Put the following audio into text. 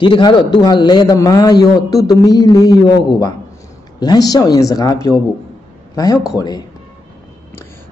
ဒီတခါတော့ သူဟာ လယ်သမားရော သူ့သမီးလေးရောကိုပါ လမ်းလျှောက်ရင် စကားပြောဖို့ လာရောက်ခေါ်တယ်။